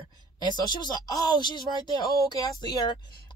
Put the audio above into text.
And so she was like, oh, she's right there. Oh, okay, I see her.